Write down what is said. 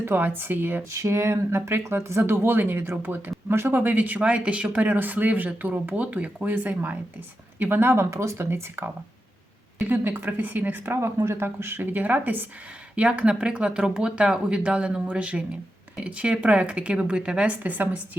Ситуації чи, наприклад, задоволення від роботи. Можливо, ви відчуваєте, що переросли вже ту роботу, якою займаєтесь, і вона вам просто не цікава. Відлюдник в професійних справах може також відігратись, як, наприклад, робота у віддаленому режимі, чи проект, який ви будете вести самостійно.